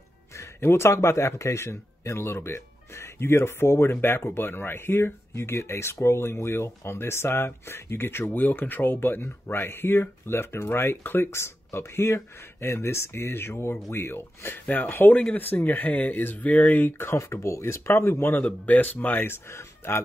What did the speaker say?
And we'll talk about the application in a little bit. You get a forward and backward button right here. You get a scrolling wheel on this side. You get your wheel control button right here, left and right clicks up here, and this is your wheel. Now, holding this in your hand is very comfortable. It's probably one of the best mice I've